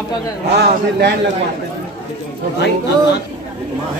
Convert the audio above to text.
हाँ, अभी लाइन लगवाते हैं।